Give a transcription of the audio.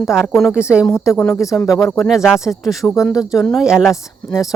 আর কোনো কিছু এই মুহূর্তে কোনো কিছু আমি ব্যবহার করি না, যা একটু সুগন্ধের জন্য এলাচ।